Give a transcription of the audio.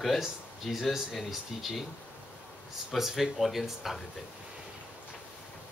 Jesus and his teaching, specific audience targeted.